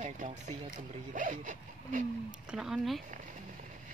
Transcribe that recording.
ចង់ស៊ីឲ្យកម្រៀនទៀត ក្រអន់ណា។